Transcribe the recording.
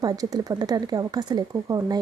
బాధ్యతలు పొందడానికి అవకాశాలు ఎక్కువగా ఉన్నాయి.